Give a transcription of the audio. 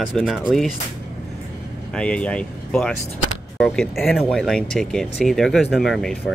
Last but not least, ay, ay, ay, bust. Broken and a white line ticket. See, there goes the mermaid for